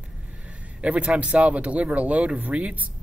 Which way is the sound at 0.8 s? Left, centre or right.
Right.